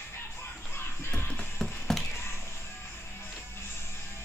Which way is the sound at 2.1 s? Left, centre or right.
Left.